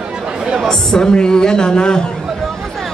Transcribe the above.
Sɛmiri yɛ nana.